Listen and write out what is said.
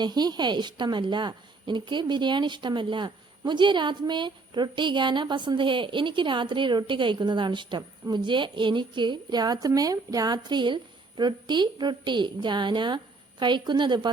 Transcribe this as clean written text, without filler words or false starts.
നഹി ഹെ ഇഷ്ടമല്ല. എനിക്ക് ബിരിയാണി ഇഷ്ടമല്ല. മുജെ രാത് മേ റൊട്ടി ഖാന പസന്ദ് ഹെ. എനിക്ക് രാത്രി റൊട്ടി കഴിക്കുന്നതാണ് ഇഷ്ടം. മുജെ എനിക്ക്, രാത് മേ രാത്രിയിൽ, റൊട്ടി റൊട്ടി, ഖാന കഴിക്കുന്നത്.